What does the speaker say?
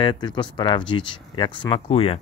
Tylko sprawdzić, jak smakuje.